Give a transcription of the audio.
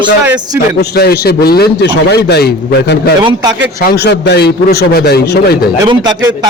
এসেছিলেন। তাপসরা এসে বললেন যে সবাই দায়ী, এখানকার এবং তাকে সাংসদ দায়ী, পুরসভা দায়ী, সবাই দায়ী। এবং তাকে।